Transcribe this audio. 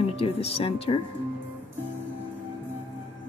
I'm going to do the center.